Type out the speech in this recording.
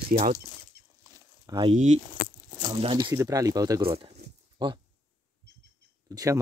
Esse alto. Aí, vamos dar uma descida pra ali, pra outra grota. Ó. Tudo chamando.